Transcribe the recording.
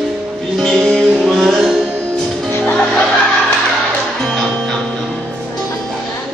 ไม่มีวัน